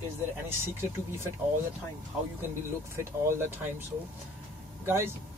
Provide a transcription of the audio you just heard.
Is there any secret to be fit all the time? How you can be look fit all the time? So guys,